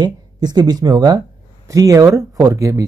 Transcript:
किसके बीच में होगा, 3A और 4 के बीच।